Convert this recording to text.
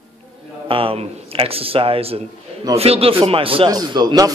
Exercise and feel good for myself. Not.